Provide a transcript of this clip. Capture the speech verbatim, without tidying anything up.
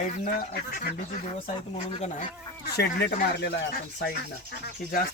साईडनं थंडीचे दिवस आहेत म्हणून का नाही शेडनेट मारलेला आहे आपण साईडनं की जास्त.